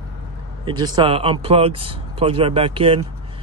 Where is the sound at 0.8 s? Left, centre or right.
Centre.